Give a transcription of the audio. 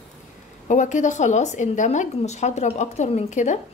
هو كده خلاص اندمج، مش هضرب أكتر من كده.